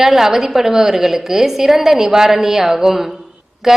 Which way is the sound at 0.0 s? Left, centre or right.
Centre.